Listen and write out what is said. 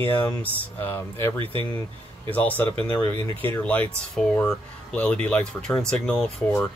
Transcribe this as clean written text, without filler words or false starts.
IEMs, everything is all set up in there. We have indicator lights for LED lights for turn signal, for